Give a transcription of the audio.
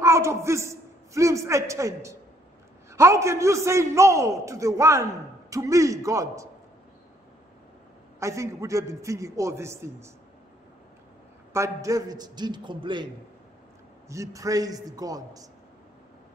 Out of this flimsy tent? How can you say no to the one, to me, God? I think he would have been thinking all these things. But David didn't complain. He praised God.